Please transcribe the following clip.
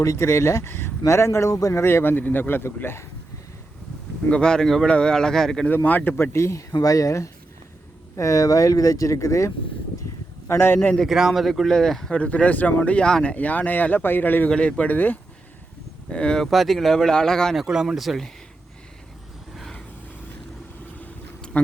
குளிக்கிறையில் மரங்களும் இப்போ நிறைய வந்துட்டு இந்த குளத்துக்குள்ளே. இங்கே பாருங்கள் எவ்வளோ அழகாக இருக்கிறது. மாட்டுப்பட்டி வயல், வயல் விதைச்சிருக்குது. ஆனால் என்ன, இந்த கிராமத்துக்குள்ளே ஒரு துரதிருஷ்டம் உண்டு, யானையால் பயிரழிவுகள் ஏற்படுது. பார்த்தீங்களா எவ்வளோ அழகான குளம்னு சொல்லி.